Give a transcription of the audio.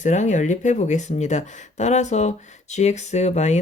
랑 연립해 보겠습니다. 따라서 gx-